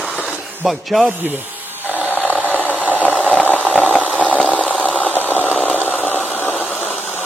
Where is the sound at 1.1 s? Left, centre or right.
Right.